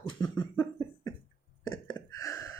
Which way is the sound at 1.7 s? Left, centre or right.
Centre.